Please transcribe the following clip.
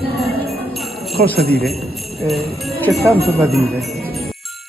Cosa dire? C'è tanto da dire.